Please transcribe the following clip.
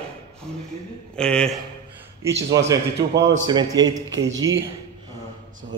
How many kg? Each is 172 pounds, 78 kg. So.